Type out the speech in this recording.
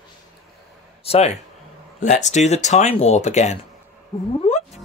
So, let's do the time warp again.